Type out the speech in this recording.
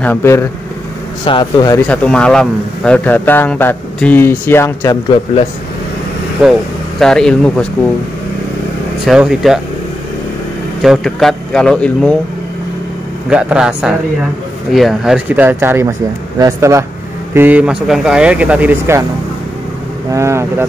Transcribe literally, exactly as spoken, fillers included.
Hampir satu hari satu malam, baru datang tadi siang jam dua belas. Wow, cari ilmu bosku, jauh tidak jauh dekat kalau ilmu nggak terasa. Cari ya. Iya, harus kita cari Mas ya. Nah, setelah dimasukkan ke air kita tiriskan. Nah, kita